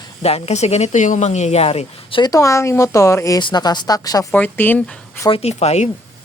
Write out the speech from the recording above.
Daan kasi ganito yung mangyayari. So itong aking motor is naka-stock siya 1445.